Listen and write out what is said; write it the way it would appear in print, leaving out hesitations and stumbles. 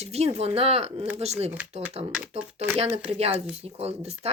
Він, вона, неважливо, хто там. Тобто я не прив'язуюсь ніколи до статі.